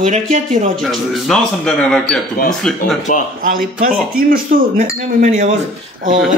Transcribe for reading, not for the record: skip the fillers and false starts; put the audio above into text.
Raketi rođen. Znao sam da na raketu, mislim. Opa. Ali pazi, ti imaš tu, ne, nemoj meni, ja vozim.